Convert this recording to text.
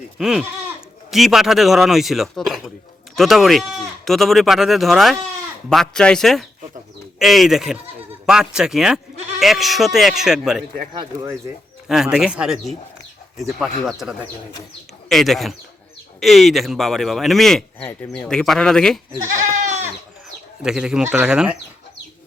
কি পাঠাতে ধরানো হয়েছিল? তোতাপুরি। তোতাপুরি। তোতাপুরি পাঠাতে ধরায় বাচ্চা এসে। এই দেখেন বাচ্চা কি, হ্যাঁ, 100-তে 100 একবারে। দেখা দেবো এই যে। হ্যাঁ, দেখি। ছাড়ে দিই। এই যে পাঠির বাচ্চাটা দেখেন, এই যে। এই দেখেন, এই দেখেন, বাবারে বাবা, এটা মেয়ে? হ্যাঁ, এটা মেয়ে। দেখি পাঠাটা দেখি। এই যে পাঠা, এই যে পাঠা। দেখি দেখি, মুখটা দেখা দেন।